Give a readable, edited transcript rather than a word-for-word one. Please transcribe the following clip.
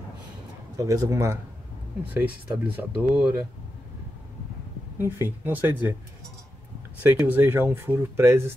Talvez alguma, não sei se estabilizadora. Enfim, não sei dizer. Sei que usei já um furo pré-existente.